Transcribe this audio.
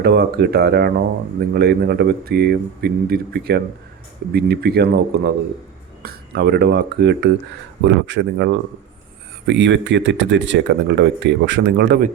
വാക്ക് കേട്ട് ആരാണോ നിങ്ങളെയും നിങ്ങളുടെ വ്യക്തിയെയും പിന്തിരിപ്പിക്കാൻ ഭിന്നിപ്പിക്കാൻ നോക്കുന്നത്, അവരുടെ വാക്ക് കേട്ട് ഒരുപക്ഷെ നിങ്ങൾ ഈ വ്യക്തിയെ തെറ്റിദ്ധരിച്ചേക്കാം, നിങ്ങളുടെ വ്യക്തിയെ. പക്ഷെ നിങ്ങളുടെ